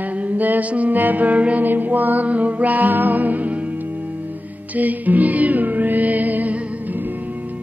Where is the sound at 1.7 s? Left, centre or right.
Right.